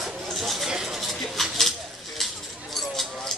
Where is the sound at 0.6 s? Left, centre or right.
Centre.